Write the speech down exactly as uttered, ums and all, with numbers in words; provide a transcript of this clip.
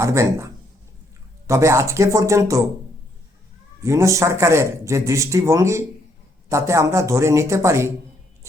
পারবেন না। তবে আজকে পর্যন্ত ইউনূস সরকারের যে দৃষ্টিভঙ্গি, তাতে আমরা ধরে নিতে পারি।